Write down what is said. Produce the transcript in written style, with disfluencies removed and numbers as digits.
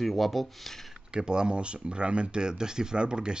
Guapo que podamos realmente descifrar, porque